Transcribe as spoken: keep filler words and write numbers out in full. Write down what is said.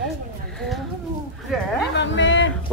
그래? 막내.